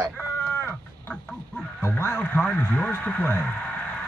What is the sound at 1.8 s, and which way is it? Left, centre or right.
Speech, left.